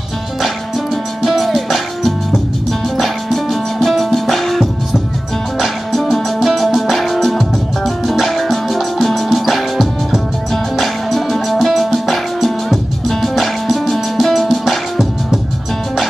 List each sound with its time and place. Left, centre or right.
1.2 s music: centre
6.4 s music: centre